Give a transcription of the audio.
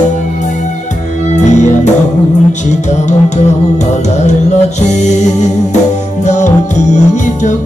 Tia nó chỉ tao có lời lo chi đâu chỉ cho.